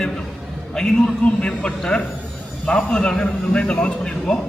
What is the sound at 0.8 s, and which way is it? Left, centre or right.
A man's voice, centre.